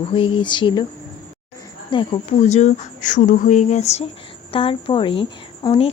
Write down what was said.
হয়ে গেছিলো। দেখো পুজো শুরু হয়ে গেছে। তারপরে অনেক।